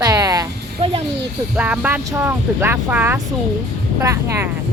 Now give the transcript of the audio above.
แต่ก็ยังมีตึกรามบ้านช่อง ตึกลาฟ้าสูงตระหง่าน